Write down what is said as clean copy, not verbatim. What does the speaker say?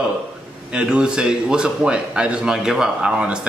And the dude say, what's the point? I just might give up. I don't understand.